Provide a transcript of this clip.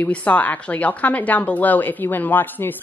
We saw actually, y'all comment down below if you went and watched New